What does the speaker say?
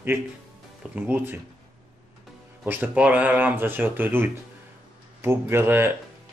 Ik, po të nguci. Është e para herë, Hamza, që të lujt PUBG dhe.